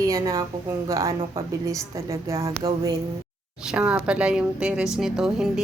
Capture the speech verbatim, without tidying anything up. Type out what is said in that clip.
Na ako kung gaano kabilis talaga gawin. Siya nga pala yung terrace nito, hindi.